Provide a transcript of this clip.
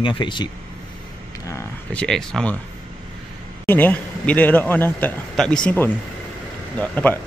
Dengan flagship. Flagship X sama. Ini ya, bila dah on lah, tak bising pun. Tak nampak.